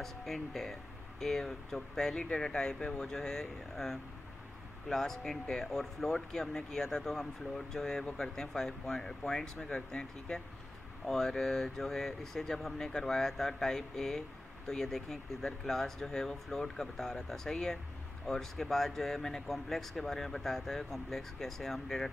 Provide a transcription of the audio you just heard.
Int है। ये जो पहली डेटा टाइप है वो जो है क्लास इंट है। और फ्लोट की हमने किया था तो हम फ्लोट जो है वो करते हैं 5 पॉइंट्स में करते हैं, ठीक है। और जो है इसे जब हमने करवाया था टाइप ए, तो ये देखें इधर क्लास जो है वो फ्लोट का बता रहा था, सही है। और उसके बाद जो है मैंने कॉम्प्लेक्स के बारे में बताया था, कॉम्प्लेक्स कैसे हम डेटा।